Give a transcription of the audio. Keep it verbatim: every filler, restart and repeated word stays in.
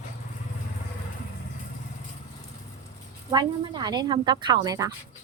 วันธรรมดาได้ทำกับข้าวไหมจ๊ะ?